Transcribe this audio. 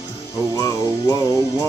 Whoa, whoa, whoa.